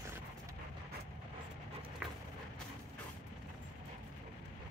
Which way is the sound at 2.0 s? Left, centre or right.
Centre.